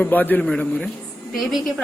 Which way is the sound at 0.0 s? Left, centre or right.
Left.